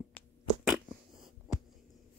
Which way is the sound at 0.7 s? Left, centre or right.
Centre.